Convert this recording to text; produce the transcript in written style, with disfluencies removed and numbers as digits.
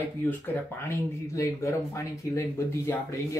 Use કરે, પાણીથી લઈને ગરમ પાણીથી લઈને બધી જે આપણે ઇન્ડિયા.